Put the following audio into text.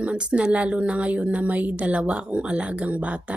Months na, lalo na ngayon na may dalawa akong alagang bata.